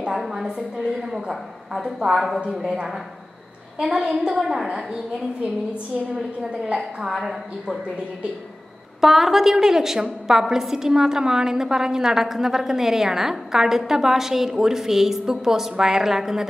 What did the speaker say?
മനസ്സിൽ തെളിയുന്ന മുഖം അത് പാർവതിയുടേതാണ്. എന്നാൽ എന്തുകൊണ്ടാണ് ഇങ്ങനെ ഫെമിനിച്ചി എന്ന് വിളിക്കുന്നതിനുള്ള കാരണം ഇപ്പോൾ പിടികിട്ടി. പാർവതിയുടെ ലക്ഷ്യം പബ്ലിസിറ്റി മാത്രമാണെന്ന് പറഞ്ഞ് നടക്കുന്നവർക്ക് നേരെയാണ് കടുത്ത ഭാഷയിൽ ഒരു ഫേസ്ബുക്ക് പോസ്റ്റ് വൈറലാകുന്നത്.